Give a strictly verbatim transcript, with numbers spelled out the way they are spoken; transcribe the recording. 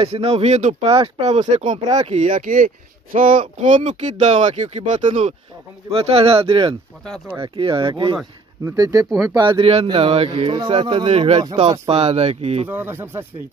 Se não vinha do pasto para você comprar aqui. Aqui só come o que dão aqui, o que bota no... Boa tarde, Adriano. Boa tarde, aqui, ó, aqui. Não tem tempo ruim para Adriano não, aqui. Sertanejo velho topado aqui. Toda hora nós estamos satisfeitos.